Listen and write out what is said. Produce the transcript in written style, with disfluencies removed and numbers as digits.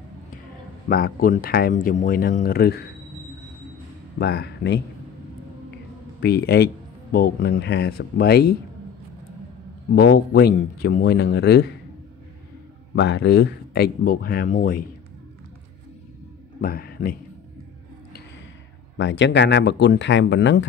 បាទគុណថែមជាមួយនឹងឫសបាទនេះ 2x បូកនឹង53បូកវិញជាមួយនឹងឫសបាទឫស x បូក51បាទនេះបាទអញ្ចឹងកាលណាបើគុណថែមប៉ុណ្ណឹង។